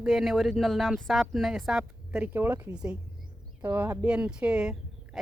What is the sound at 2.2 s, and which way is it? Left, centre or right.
A woman's voice, right.